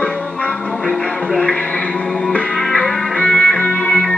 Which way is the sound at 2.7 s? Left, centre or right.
Centre.